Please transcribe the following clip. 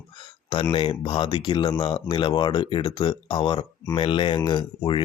തന്നെ ബാധിക്കില്ലെന്ന നിലപാട് എടുത്ത് അവർ മെല്ലെയങ്ങ്.